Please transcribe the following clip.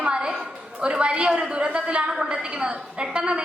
ഒരു വലിയ ഒരു ദുരന്തത്തിലാണ് കൊണ്ടെത്തിക്കുന്നത്. പെട്ടെന്ന്.